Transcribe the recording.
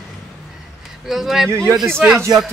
Because when I pull, You're at the stage you have to.